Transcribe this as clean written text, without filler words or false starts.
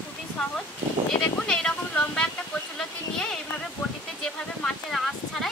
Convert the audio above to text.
খুবই সহজ। এই দেখুন, এইরকম লম্বা একটা কচুরলতি নিয়ে এইভাবে বটিতে যেভাবে মাছের আঁশ ছাড়াই।